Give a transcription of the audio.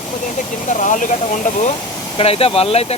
కాకపోతే అంటే కింద రాళ్ళు గట్రా ఉండవు. ఇక్కడైతే వల్ల అయితే.